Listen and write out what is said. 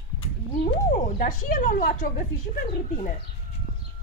Nu, dar și el a luat ce-o găsit și pentru tine.